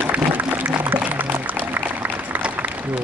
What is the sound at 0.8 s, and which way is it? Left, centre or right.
Music, right.